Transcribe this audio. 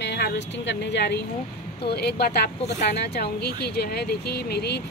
मैं हार्वेस्टिंग करने जा रही हूँ। तो एक बात आपको बताना चाहूँगी कि जो है देखिए मेरी